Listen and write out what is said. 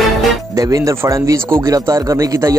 देवेंद्र फडणवीस को गिरफ्तार करने की तैयारी।